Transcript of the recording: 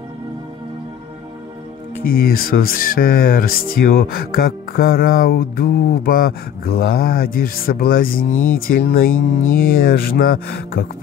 Кису с шерстью, как кора у дуба, гладишь соблазнительно и нежно, как